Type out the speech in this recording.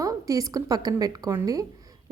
తీసుకుని పక్కన పెట్టుకోండి.